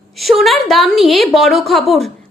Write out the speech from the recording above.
সোনার দাম নিয়ে বড় খবর।